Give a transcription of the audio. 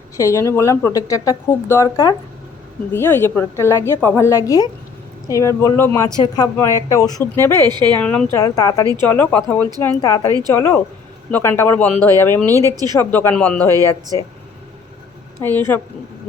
সেই জন্য বললাম প্রোটেক্টারটা খুব দরকার। দিয়ে ওই যে প্রোটেক্টার লাগিয়ে কভার লাগিয়ে এবার বললো মাছের খাবার একটা ওষুধ নেবে, সেই আমি বললাম চল তাড়াতাড়ি চলো, কথা বলছিলাম আমি তাড়াতাড়ি চলো, দোকানটা আবার বন্ধ হয়ে যাবে। এমনিই দেখছি সব দোকান বন্ধ হয়ে যাচ্ছে। এই সব।